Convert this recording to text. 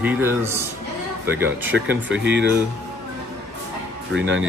Fajitas. They got chicken fajita, $3.99.